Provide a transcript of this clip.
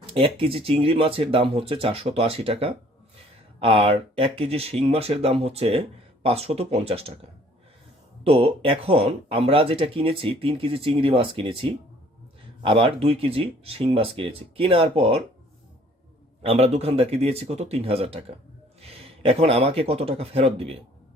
1 KG চিংড়ি মাছের দাম হচ্ছে 480 টাকা, আর 1 কেজি শিং মাছের দাম হচ্ছে 550 টাকা। তো এখন আমরা যেটা কিনেছি, 3 কেজি চিংড়ি মাছ কিনেছি, আবার 2 কেজি শিং মাছ কিনেছি। কেনার পর আমরা দোকানদারকে দিয়েছি কত? 3000 টাকা। এখন আমাকে কত টাকা ফেরত দিবে?